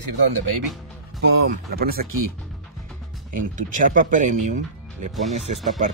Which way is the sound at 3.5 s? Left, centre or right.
Right.